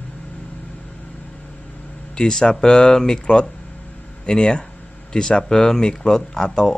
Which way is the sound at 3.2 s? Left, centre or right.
Left.